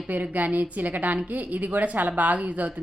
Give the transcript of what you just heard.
పెరుగు కానీ చిలకడానికి ఇది కూడా చాలా బాగా యూజ్ అవుతుంది.